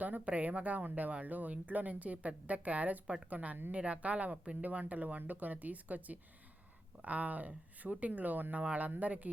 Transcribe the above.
ప్రేమగా ఉండేవాళ్ళు. ఇంట్లో నుంచి పెద్ద క్యారేజ్ పట్టుకొని అన్ని రకాల పిండి వంటలు వండుకొని తీసుకొచ్చి ఆ షూటింగ్లో ఉన్న వాళ్ళందరికీ.